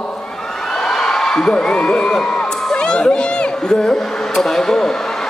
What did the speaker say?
이거 아니에요? 이거? 이거예요? 그거 말고.